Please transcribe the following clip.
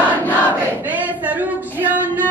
Nabe. Bê Serok jiyan.